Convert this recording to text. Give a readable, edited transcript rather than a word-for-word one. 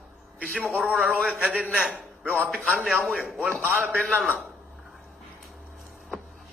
කිසිම කොරෝනා රෝගයක් හැදෙන්නේ නැහැ. මේව අපි කන්නේ අමුයෙන්. ඔය කාලා පෙන්නන්නම්.